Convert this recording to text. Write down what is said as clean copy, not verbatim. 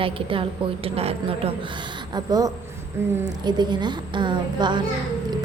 ആക്കിയിട്ട് ആൾ പോയിട്ടുണ്ടായിരുന്നു കേട്ടോ. അപ്പോൾ ഇതിങ്ങനെ.